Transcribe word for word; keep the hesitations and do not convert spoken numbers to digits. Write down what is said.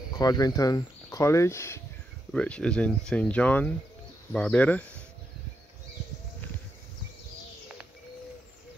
Codrington College, which is in Saint John, Barbados.